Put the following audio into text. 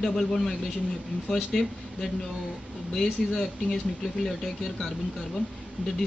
Double bond migration happening. First step, that base is acting as nucleophile attack here carbon carbon. The